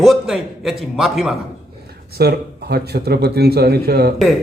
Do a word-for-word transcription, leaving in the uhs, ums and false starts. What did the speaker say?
होत नाही याची माफी मागा. सर, हा छत्रपतींचा आणि.